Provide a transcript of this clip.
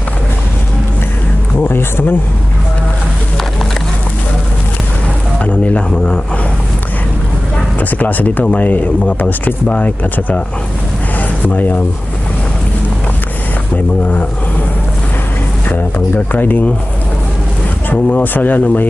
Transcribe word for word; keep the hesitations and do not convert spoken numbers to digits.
Oh, ayos naman. Ano nila, mga kasi klase dito, may mga pang street bike at saka may um, may mga uh, pang dirt riding. So mga Australiano may